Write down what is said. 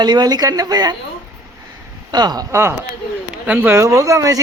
વાલી વાલી કર ને ભયા. આહ આહ, તને ભયો બહુ ગમે છે.